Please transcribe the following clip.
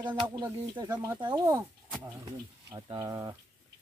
Na ako naghihintay sa mga tao. Ayun. At